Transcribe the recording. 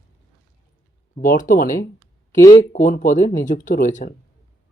বর্তমানে কে কোন পদে নিযুক্ত রয়েছেন?